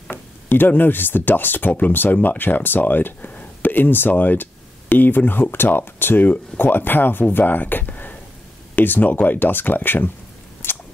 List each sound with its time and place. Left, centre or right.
0.1 s speech: left
4.1 s speech: left
6.7 s speech: left
10.6 s cap gun: left